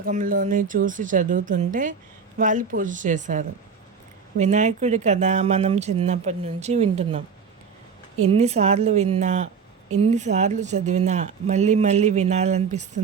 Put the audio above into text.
పుస్తకంలోని చూసి చదువుతుంటే వాళ్ళు పూజ చేశారు. వినాయకుడి కథ మనం చిన్నప్పటి నుంచి వింటున్నాం. ఎన్నిసార్లు విన్నా, ఎన్నిసార్లు చదివినా మళ్ళీ మళ్ళీ వినాలనిపిస్తుంది.